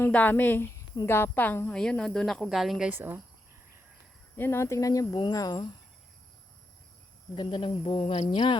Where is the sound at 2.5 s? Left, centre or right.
Centre.